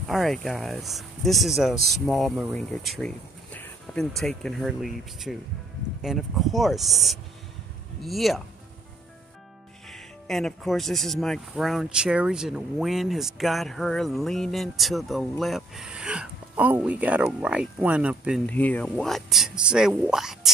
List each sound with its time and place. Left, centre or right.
0.1 s speech: centre
9.8 s speech: centre
18.5 s speech: centre